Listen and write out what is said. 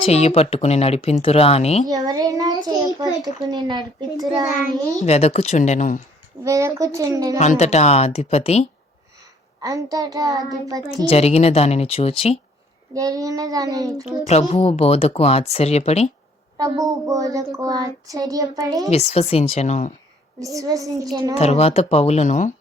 చెయ్యి పట్టుకుని నడిపింతురా అని ఎవరైనా చేపట్టుకుని నడిపితురా అని వెదకుచుండెను. వెదకుచుండెను. అంతటా ఆ అధిపతి అంతటా అధిపతి జరిగిన దానిని చూచి జరిగిన దానిని చూచి ప్రభువు బోధకు ఆశ్చర్యపడి ప్రభువు బోధకు ఆశ్చర్యపడి విశ్వసించెను. విశ్వసించెను. తరువాత పౌలును.